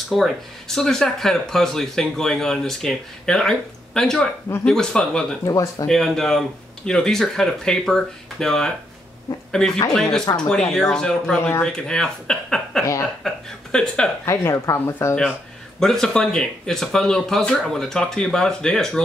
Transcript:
Scoring. So there's that kind of puzzly thing going on in this game, and I enjoy it. It was fun, wasn't it? It was fun. And you know, these are kind of paper. Now, I mean, if you play this for 20 years, that'll probably break in half. Yeah. But I didn't have a problem with those. Yeah. But it's a fun game. It's a fun little puzzler. I want to talk to you about it today. It's really